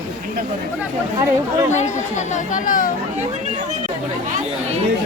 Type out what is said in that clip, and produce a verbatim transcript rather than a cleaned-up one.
আরে উপরে নেই কিছু।